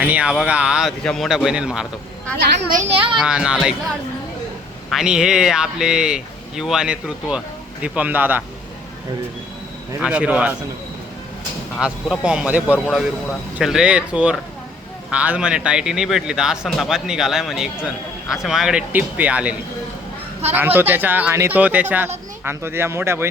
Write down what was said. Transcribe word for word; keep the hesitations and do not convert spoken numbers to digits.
आणि हा बघा, हा तिच्या मोठ्या बहिणीला मारतो. लहान बहीण आहे. हा नालायक. आणि हे आपले युवा नेतृत्व दीपम दादा. आशीर्वाद. आज पुरा फॉर्म मध्ये बरमुडा बिरमुडा. चल रे चोर. आज म्हणे टायटी नाही भेटली तर आज संतापात निघालाय म्हणे एक जण. असं माझ्याकडे टिप पे आलेली. आणि तो त्याच्या आणि तो त्याच्या आणि तो त्याच्या मोठ्या बहिणी.